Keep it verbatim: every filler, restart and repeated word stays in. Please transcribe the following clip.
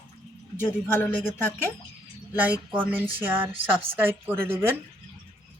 যদি ভালো লেগে থাকে like, comment, share, subscribe করে দেবেন।